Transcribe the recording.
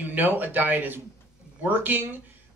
You know a diet is working.